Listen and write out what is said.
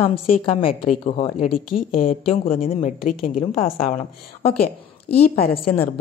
കംസേ come metric ഹോ, ലടുക്കി ഏറ്റവും കുറഞ്ഞത് മെട്രിക്കെങ്കിലും പാസ്സാവണം. ഓക്കെ, ഈ പരസ്യ.